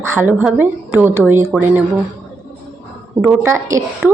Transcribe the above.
ভালোভাবে ডো তৈরি করে নেব। ডোটা একটু।